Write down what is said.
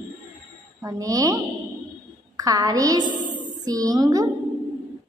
અને ખારી સિંગ.